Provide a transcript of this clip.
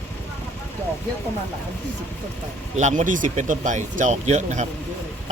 จะออกเยอะประมาณหลังวันที่10เป็นต้นไป หลังวันที่ 10 เป็นต้นไปจะออกเยอะนะครับ ลงเยอะเลย